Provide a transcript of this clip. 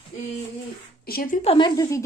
Et j'ai vu pas mal de vidéos.